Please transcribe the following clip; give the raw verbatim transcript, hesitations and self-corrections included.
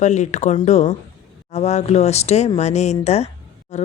ಇಟ್ಕೊಂಡು ಯಾವಾಗಲೂ ಅಷ್ಟೇ ಮನೆಯಿಂದ.